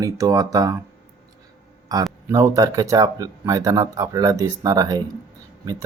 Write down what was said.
आणि तो आता 9 तारखेच्या मैदानात आपल्याला दिसणार आहे.